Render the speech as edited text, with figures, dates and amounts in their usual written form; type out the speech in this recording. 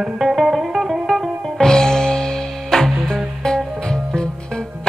(no speech)